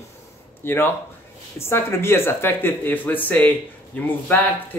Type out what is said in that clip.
You know, it's not gonna be as effective if, let's say, you move back,